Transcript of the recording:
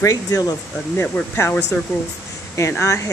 Great deal of network power circles, and I